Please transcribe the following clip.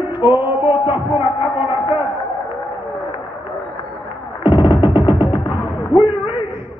Oh, just wanna clap on ourselves. We reach.